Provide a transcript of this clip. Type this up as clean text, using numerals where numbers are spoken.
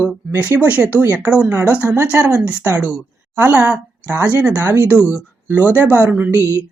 మెఫీబోషెతు ఎక్కడ ఉన్నాడో సమాచారం అందిస్తాడు. అలా రాజైన దావీదు లోదెబారు నుండి